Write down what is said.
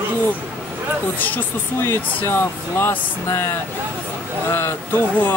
От що стосується, власне, того,